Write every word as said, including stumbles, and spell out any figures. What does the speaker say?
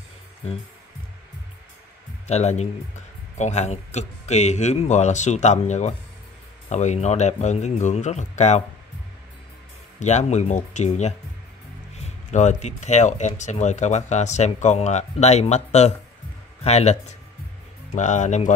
Ừ. Đây là những con hàng cực kỳ hiếm và là sưu tầm nha các bác. Tại vì nó đẹp hơn cái ngưỡng rất là cao. Giá mười một triệu nha. Rồi tiếp theo em sẽ mời các bác xem con Day Master hai lịch mà anh em gọi.